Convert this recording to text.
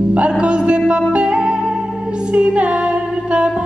Barcos de papel sin alta.